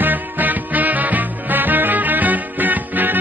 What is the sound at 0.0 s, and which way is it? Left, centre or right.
Music, right.